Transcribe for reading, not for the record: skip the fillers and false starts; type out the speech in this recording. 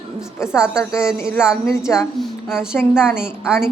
7-8 लाल मिरच्या, शेंगदाणे आणि.